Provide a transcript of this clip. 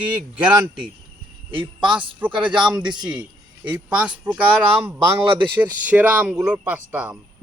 Guarantee. এই 5 প্রকারের যে আম দিছি, এই 5 প্রকার আম বাংলাদেশের সেরা আমগুলোর 5টা আম।